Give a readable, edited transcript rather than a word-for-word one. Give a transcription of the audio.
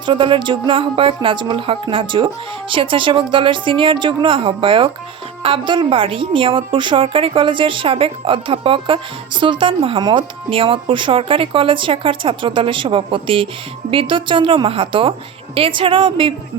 ছাত্রদলের যুগ্ম আহ্বায়ক নাজমুল হক নাজু, স্বেচ্ছাসেবক দলের সিনিয়র যুগ্ম আহ্বায়ক আব্দুল বারী, নিয়ামতপুর সরকারি কলেজের সাবেক অধ্যাপক সুলতান মাহমুদ, নিয়ামতপুর সরকারি কলেজ শাখার ছাত্রদলের সভাপতি বিদ্যুৎচন্দ্র মাহাতো। এছাড়াও।